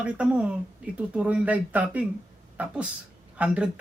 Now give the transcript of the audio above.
Makita mo, ituturo yung live tapping. Tapos, 100.